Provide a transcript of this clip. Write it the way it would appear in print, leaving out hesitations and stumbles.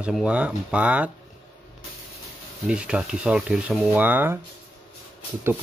Semua 4. Ini sudah disolder semua. Tutup.